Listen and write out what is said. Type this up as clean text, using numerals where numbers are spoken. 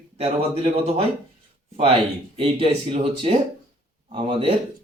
13 বাদ দিলে কত হয়? 5। এইটাই ছিল হচ্ছে আমাদের।